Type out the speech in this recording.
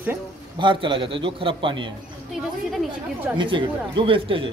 से बाहर चला जाता है जो खराब पानी है। तो इधर से सीधा नीचे गिर जाता है। नीचे गिर जाता है, जो वेस्टेज है।